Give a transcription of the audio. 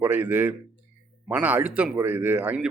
குறையுது, மன அழுத்தம் குறையுது. 5.